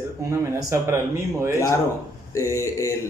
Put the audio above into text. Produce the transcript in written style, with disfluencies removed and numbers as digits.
Una amenaza para el mismo, de hecho. Claro,